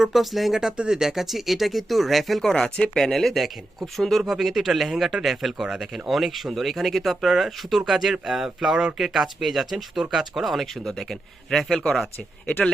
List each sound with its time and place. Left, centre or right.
0.0 s speech: centre
0.8 s speech: centre
12.5 s speech: left